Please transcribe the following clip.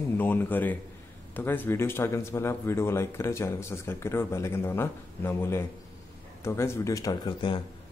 Non करे। तो guys, video start करने से पहले आप वीडियो को लाइक करें, चैनल को सब्सक्राइब करें और बेल आइकन दबाना ना भूलें। तो guys, video start करते हैं।